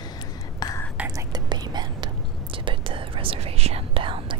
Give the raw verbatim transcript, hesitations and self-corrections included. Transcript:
Uh, and like the payment to put the reservation down, like.